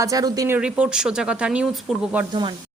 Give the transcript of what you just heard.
আজারউদ্দিনের report, সোজা কথা news, পূর্ব বর্ধমান।